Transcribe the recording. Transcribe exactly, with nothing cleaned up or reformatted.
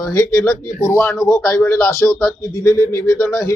हे केलं की पूर्वानुभव काही वेळेला असे होतात की दिलेली निवेदनं ही.